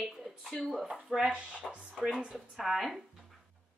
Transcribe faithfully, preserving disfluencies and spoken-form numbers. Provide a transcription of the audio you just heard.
Two fresh sprigs of thyme.